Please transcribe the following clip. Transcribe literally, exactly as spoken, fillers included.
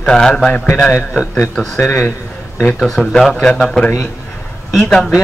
Estas almas en pena de estos, de estos seres, de estos soldados que andan por ahí. Y también